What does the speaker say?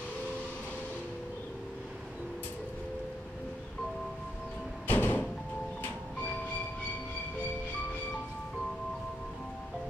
(no speech)